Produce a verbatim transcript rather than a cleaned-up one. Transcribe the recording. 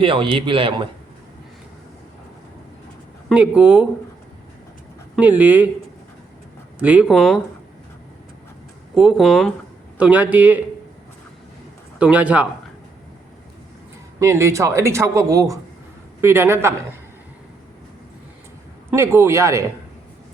ဖြစ်အောင်ရေးပြလိုက်ရမယ်နှစ်ကိုးနှစ်လေးလေးခွန်ကိုးခွန်သုညတစ်သုညခြောက်နှစ်လေးခြောက်အဲ့ဒီခြောက်ကွက်ကိုပေတံနဲ့တတ်မယ်နှစ်ကိုရတယ်။